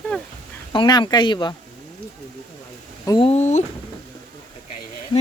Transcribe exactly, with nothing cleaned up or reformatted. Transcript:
ห้องน้ำใกล้อยู่บ่ อุ้ย ไกลแฮะ